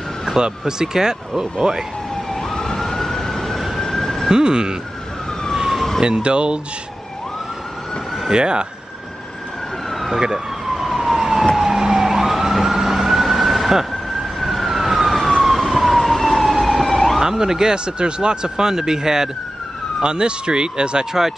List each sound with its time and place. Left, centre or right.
0.4 s speech: right
2.3 s emergency vehicle: centre
3.5 s vehicle: centre
3.8 s emergency vehicle: centre
4.3 s speech: right
6.0 s speech: right
8.3 s speech: right
9.8 s emergency vehicle: centre
11.1 s emergency vehicle: centre
17.2 s speech: centre
20.0 s speech: right